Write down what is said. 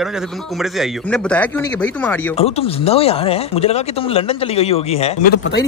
जैसे तुम उम्र से आई हो। तुमने बताया क्यों नहीं कि भाई तुम आ रही हो? अरे तुम जिंदा हो यार है, मुझे लगा कि तुम लंदन चली गई होगी है, तुम्हें तो पता ही नहीं।